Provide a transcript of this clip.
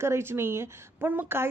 करायची नाही आहे, पण मग काय.